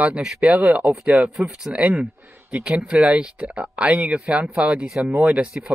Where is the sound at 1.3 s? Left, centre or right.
Centre.